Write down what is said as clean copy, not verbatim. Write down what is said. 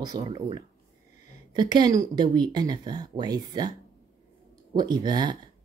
العصور الأولى، فكانوا ذوي أنفة وعزة وإباء.